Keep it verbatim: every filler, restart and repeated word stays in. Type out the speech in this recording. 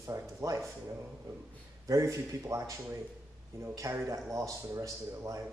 Fact of life, you know. Um, very few people actually, you know, carry that loss for the rest of their lives.